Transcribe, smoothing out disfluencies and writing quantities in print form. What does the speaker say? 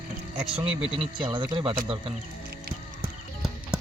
একসঙ্গেই বেটে নিচ্ছি, আলাদা করে বাটার দরকার নেই।